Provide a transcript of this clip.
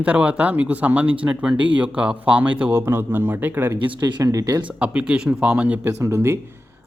తర్వాత మీకు సంబంధించినటువంటి ఈ యొక్క ఫామ్ అయితే ఓపెన్ అవుతుందన్నమాట. ఇక్కడ registration details, application form అని చెప్పేసి ఉంటుంది.